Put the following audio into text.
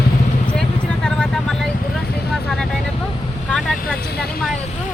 చేపించిన తర్వాత మళ్ళీ ఈ గుర్రం శ్రీనివాస్ అనేటాయనకు కాంట్రాక్టర్ వచ్చిందని మాకు.